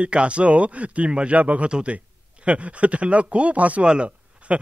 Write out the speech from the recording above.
कासव ती मजा बघत होते. त्यांना खूप हसू आलं.